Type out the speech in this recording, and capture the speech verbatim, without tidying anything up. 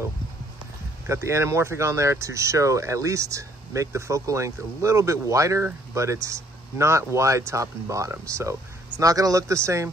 Got the anamorphic on there to show, at least make the focal length a little bit wider, but it's not wide top and bottom. So it's not gonna look the same.